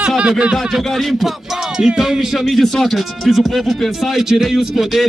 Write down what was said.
Sabe, a verdade é o garimpo. Então me chamei de Sócrates, fiz o povo pensar e tirei os poderes.